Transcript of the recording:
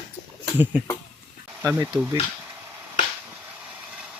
Ah, may tubig.